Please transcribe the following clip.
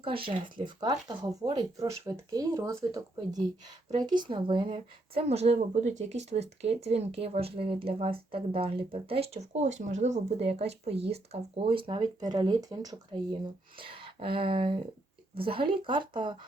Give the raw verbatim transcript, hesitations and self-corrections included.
Жезлів. Карта говорить про швидкий розвиток подій, про якісь новини. Це, можливо, будуть якісь листки, дзвінки важливі для вас і так далі. Про те, що в когось, можливо, буде якась поїздка, в когось навіть переліт в іншу країну. Е, Взагалі, карта.